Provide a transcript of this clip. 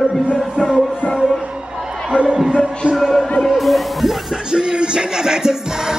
Represent Sawa Sawa. I represent Trinidad and Tobago. What's that?